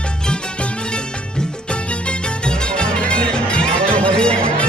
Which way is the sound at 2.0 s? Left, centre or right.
Left.